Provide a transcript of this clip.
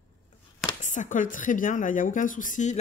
Ça colle très bien, là, il n'y a aucun souci.